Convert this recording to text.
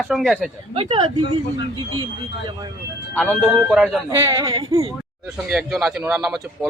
সঙ্গে এসেছেন? ওই তো দিদি দিদি দিদি আমার। আনন্দ উপভোগ করার জন্য। হ্যাঁ। এর সঙ্গে একজন আছেন, ওনার নাম হচ্ছে।